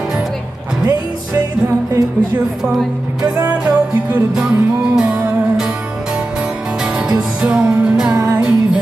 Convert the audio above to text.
I may say that it was your fault, because I know you could have done more. You're so naive.